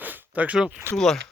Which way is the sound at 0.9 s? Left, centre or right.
Centre.